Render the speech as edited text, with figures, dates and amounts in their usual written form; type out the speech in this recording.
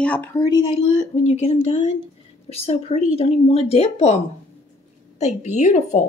See how pretty they look when you get them done? They're so pretty, you don't even want to dip them. They're beautiful.